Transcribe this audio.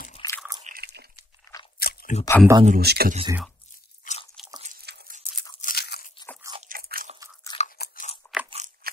이거 반반으로 시켜주세요.